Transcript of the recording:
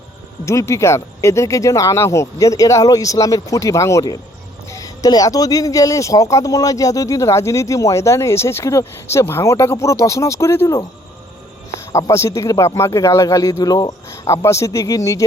জুলফিকার, এদেরকে যেন আনা হোক, যে এরা হলো ইসলামের খুঁটি ভাঙড়ের। তাহলে এতদিন গেলে শওকত মোল্লা যে এতদিন রাজনীতি ময়দানে এসেছিল, সে ভাঙড়টাকে পুরো তছনছ করে দিল। আব্বাস সিদ্দিকির বাপ মাকে গালাগালি দিল, আব্বাস সিদ্দিকির নিজে।